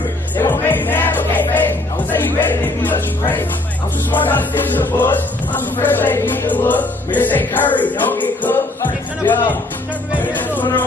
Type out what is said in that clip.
They won't make me mad, but can't pay me. I say you ready, then you know you crazy. I'm too smart, gotta finish the bus. I'm too fresh, they give me the look. Mirror say Curry, don't get cooked. Yeah.